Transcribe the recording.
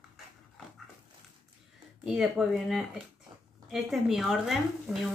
Y después viene este. Este es mi orden, mi